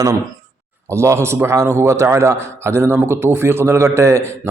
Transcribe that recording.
അള്ളാഹു സുബ്ഹാനഹു വ തആല അതിന് നമുക്ക് തൗഫീഖ് നൽകട്ടെ.